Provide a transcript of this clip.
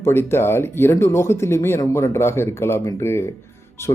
படித்தால் இரண்டு லோகத்திலுமே ரொம்ப நன்றாக இருக்கலாம் என்று.